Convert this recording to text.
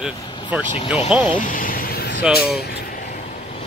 Before she can go home. So.